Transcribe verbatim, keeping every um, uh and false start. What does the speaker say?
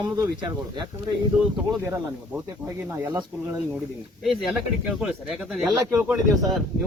ನಮ್ಮದು ವಿಚಾರಗಳು. ಯಾಕಂದ್ರೆ ಇದು ತಗೊಳ್ಳೋದಿರಲ್ಲ ನೀವು. ಬಹುತೇಕವಾಗಿ ನಾ ಎಲ್ಲ ಸ್ಕೂಲ್ಗಳಲ್ಲಿ ನೋಡಿದ್ದೀನಿ. ಏ, ಎಲ್ಲ ಕಡೆ ಕೇಳ್ಕೊಳ್ಳಿ ಸರ್, ಯಾಕಂದ್ರೆ ಎಲ್ಲ ಕೇಳ್ಕೊಂಡಿದೀವಿ ಸರ್. ನೀವು.